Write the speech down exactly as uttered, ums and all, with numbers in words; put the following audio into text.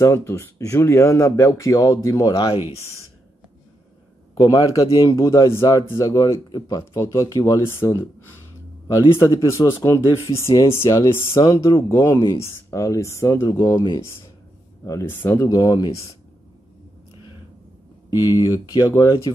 Santos, Juliana Belchior de Moraes. Comarca de Embu das Artes, agora, opa, faltou aqui o Alessandro. A lista de pessoas com deficiência, Alessandro Gomes, Alessandro Gomes, Alessandro Gomes. E aqui agora a gente